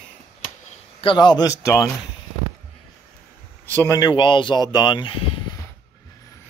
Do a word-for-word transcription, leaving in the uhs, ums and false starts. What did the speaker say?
Got all this done. So my new wall's all done.